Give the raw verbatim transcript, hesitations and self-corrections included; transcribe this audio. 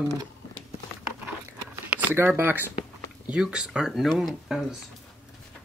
Cigar box ukes aren't known as